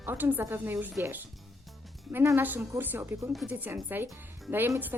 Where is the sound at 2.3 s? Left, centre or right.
Right.